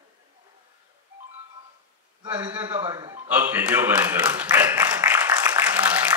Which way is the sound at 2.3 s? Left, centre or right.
Centre.